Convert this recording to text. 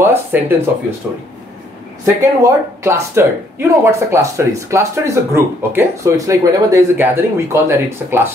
First sentence of your story. Second word, clustered. You know what's a cluster is? Cluster is a group, okay? So it's like whenever there is a gathering, we call that it's a cluster.